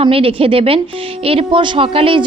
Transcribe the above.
সামনে রেখে দেবেন। এরপর সকালে।